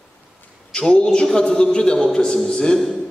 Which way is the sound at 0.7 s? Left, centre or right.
Centre.